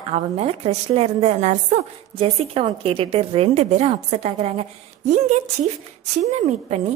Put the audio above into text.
அவன் மேல கிரஷ்ல இருந்த நர்ஸும் ஜெசிகாவும் கேட்டுட்டு ரெண்டு பேரும் அப்செட் ஆகுறாங்க. இங்க சீஃப் சின்ன மீட் பண்ணி.